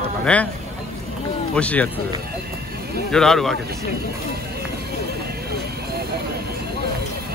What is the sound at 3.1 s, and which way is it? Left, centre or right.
Speech, centre.